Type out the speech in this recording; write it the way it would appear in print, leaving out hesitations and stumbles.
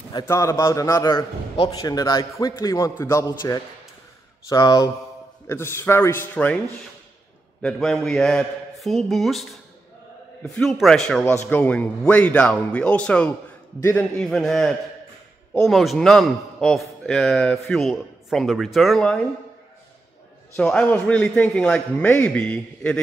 I thought about another option that I quickly want to double check. So it is very strange that when we had full boost, the fuel pressure was going way down. We also didn't even had almost none of fuel from the return line. So I was really thinking like maybe it